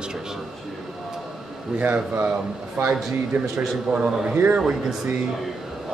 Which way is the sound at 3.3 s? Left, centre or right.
Right.